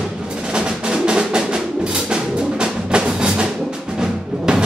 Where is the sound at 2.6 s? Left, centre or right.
Centre.